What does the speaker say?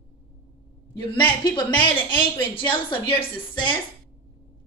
You're mad, people mad and angry and jealous of your success.